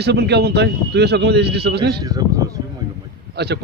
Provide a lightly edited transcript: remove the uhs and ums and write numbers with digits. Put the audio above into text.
صٲبَن کیٛاہ ووٚن تۄہہِ؟ تُہۍ ٲسوا گٔمٕتۍ HD صٲبَس نِش؟ HD صٲبَس ٲسۍ یِمَے گٔمٕتۍ۔ اچھا۔